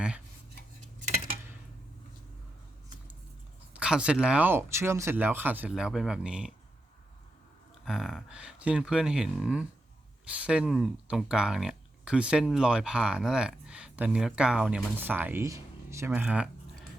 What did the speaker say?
ขัดเสร็จแล้วเชื่อมเสร็จแล้วขัดเสร็จแล้วเป็นแบบนี้ ที่เพื่อนเห็น เส้นตรงกลางเนี่ยคือเส้นรอยผ่านั่นแหละแต่เนื้อกาวเนี่ยมันใส ใช่ไหมฮะ